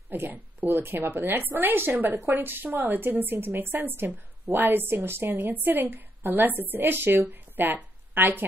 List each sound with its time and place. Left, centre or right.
0.1 s a woman's voice: right